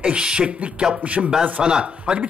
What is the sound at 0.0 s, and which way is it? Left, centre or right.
Speech, right.